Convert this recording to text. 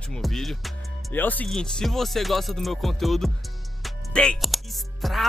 Último vídeo. E é o seguinte, se você gosta do meu conteúdo, estrala.